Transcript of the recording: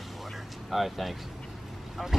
Order. Alright, thanks. Okay.